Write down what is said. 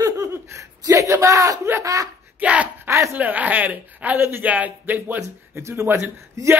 Check them out. God, I said I had it. I love you guys. Thanks for watching and tune in watching. Yeah.